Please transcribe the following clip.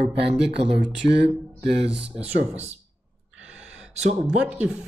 Perpendicular to this surface. So what if